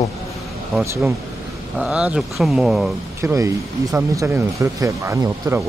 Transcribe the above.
지금 아주 큰 뭐 키로에 2, 3미짜리는 그렇게 많이 없더라고요.